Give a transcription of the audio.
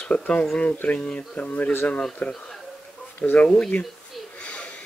Потом внутренние там на резонаторах залоги.